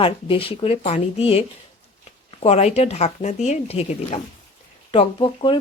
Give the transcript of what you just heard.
আর বেশি করে পানি দিয়ে কড়াইটা ঢাকনা দিয়ে ঢেকে দিলাম। টকবক করে।